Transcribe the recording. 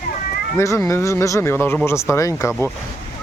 Не жени, не жени, вона вже може старенька або.